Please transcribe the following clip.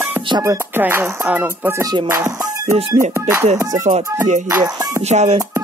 Ich habe keine Ahnung, was ich hier mache. Hilf mir bitte sofort hier. Ich habe.